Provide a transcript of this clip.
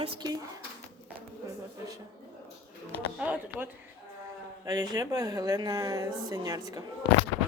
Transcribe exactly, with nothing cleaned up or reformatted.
А тут от Жеба Гелена Синярська.